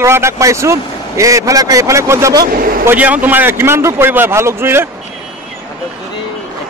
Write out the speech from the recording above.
ল'ৰা এটাক পাইছোঁ। এইফালে ক'ত যাব কৈ দিয়া। তোমাৰ কিমান দূৰ পৰিব ভালুকজুৰিলৈ?